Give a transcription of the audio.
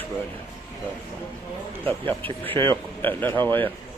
Böyle. Tabii yapacak bir şey yok. Eller havaya.